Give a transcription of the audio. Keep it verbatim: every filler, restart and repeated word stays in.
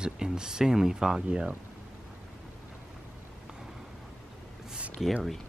It's insanely foggy out. It's scary.